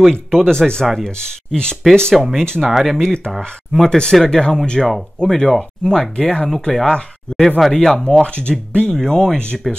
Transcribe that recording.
Em todas as áreas, especialmente na área militar. Uma terceira guerra mundial, ou melhor, uma guerra nuclear, levaria à morte de bilhões de pessoas.